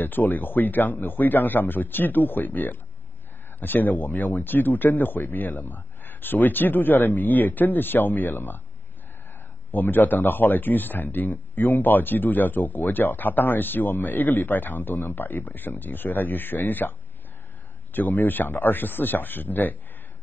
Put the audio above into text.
做了一个徽章，那徽章上面说基督毁灭了。那现在我们要问，基督真的毁灭了吗？所谓基督教的名业真的消灭了吗？我们就要等到后来君士坦丁拥抱基督教做国教，他当然希望每一个礼拜堂都能摆一本圣经，所以他就悬赏。结果没有想到24小时内。